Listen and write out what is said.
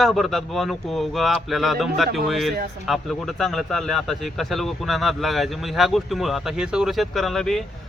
घाबरतात, बाबा नको उगा आपल्याला लय मोठा माणूस दमदाटी होईल, आहे असं. आपलं कुठं चांगलं चाललंय आता कशाला उगा कुणा नाद लागायचे. म्हणजे ह्या गोष्टीमुळे आता हे सगळं शेतकऱ्यांना बी.